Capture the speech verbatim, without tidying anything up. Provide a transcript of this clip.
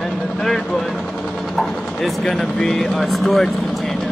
And the third one is gonna be our storage container.